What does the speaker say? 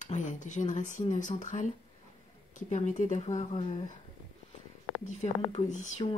Il y a déjà une racine centrale qui permettait d'avoir différentes positions.